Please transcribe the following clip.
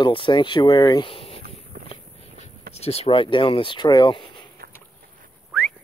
Little sanctuary. It's just right down this trail.